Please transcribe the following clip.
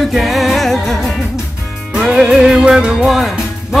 Together, pray with one.